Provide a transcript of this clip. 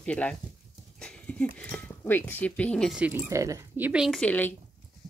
Pillow. Wix, you're being a silly fella. You're being silly.